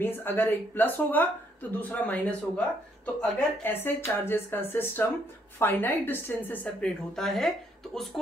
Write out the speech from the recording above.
Means अगर एक plus होगा तो दूसरा माइनस होगा। तो अगर ऐसे चार्जेस का system finite distance से सेपरेट होता है तो उसको